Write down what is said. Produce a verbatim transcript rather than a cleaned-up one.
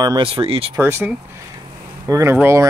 Armrest for each person. We're gonna roll around.